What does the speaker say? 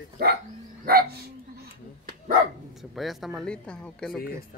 Se vaya, está malita o qué es lo que.